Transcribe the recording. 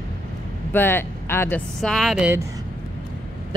But I decided